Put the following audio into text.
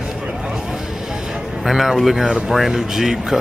Right now we're looking at a brand new Jeep.